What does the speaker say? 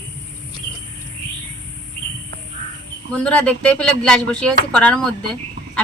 বন্ধুরা দেখতেই পেলে গ্লাস বসিয়ে হয়েছে কড়ার মধ্যে।